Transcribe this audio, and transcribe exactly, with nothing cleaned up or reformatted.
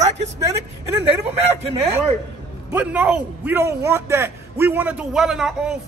Black, Hispanic, and a Native American, man. Right. But no, we don't want that. We want to do well in our own.